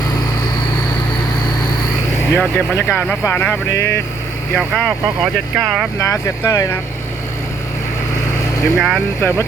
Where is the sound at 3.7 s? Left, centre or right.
Left.